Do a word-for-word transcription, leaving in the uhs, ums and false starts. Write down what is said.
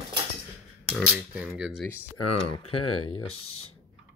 We can get this. Ah, okay, yes.